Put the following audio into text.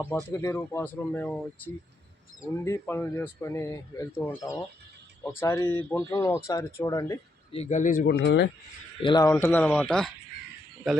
బతుకు తెరువు కోసం మేము వచ్చి ఉండి పనులు చేసుకొని వెళ్తూ ఉంటాము. ఒకసారి ఈ గుంటలను ఒకసారి చూడండి. ఈ గలీజ్ గుంటల్ని ఇలా ఉంటుందన్నమాట.